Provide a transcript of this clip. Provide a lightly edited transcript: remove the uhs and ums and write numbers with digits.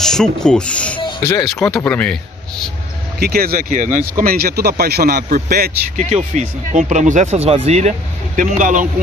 Sucos. Jéssica, conta pra mim. O que que é isso aqui? Nós, como a gente é tudo apaixonado por pet, o que que eu fiz? Compramos essas vasilhas, temos um galão com